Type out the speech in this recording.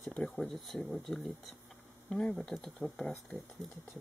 Приходится его делить. Ну и вот этот вот браслет, видите?